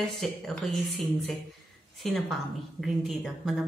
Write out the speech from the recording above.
ꯁꯦ ꯑꯩꯈꯣꯏꯒꯤ ꯁꯤꯡꯁꯦ ꯁꯤꯅ ꯄꯥꯝꯃꯤ ꯒ꯭ꯔꯤꯟ ꯇꯤꯗ ꯃꯅꯝ꯫